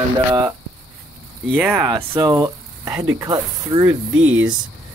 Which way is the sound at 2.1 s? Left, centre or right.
Centre.